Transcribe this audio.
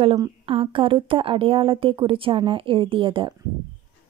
ആ കറുത്ത അടയാളത്തെക്കുറിച്ചാണ് എഴുതിയത്.